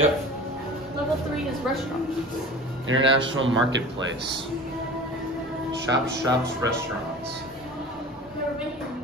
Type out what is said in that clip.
Yep. Level 3 is restaurants. International Marketplace. Shops, shops, restaurants. Never been here.